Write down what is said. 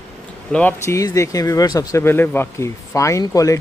मतलब आप चीज़ देखें व्यूअर्स, सबसे पहले वाकई फ़ाइन क्वालिटी।